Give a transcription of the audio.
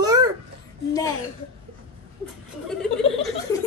No.